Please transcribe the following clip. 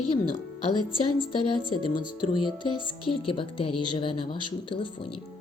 Приємно, але ця інсталяція демонструє те, скільки бактерій живе на вашому телефоні.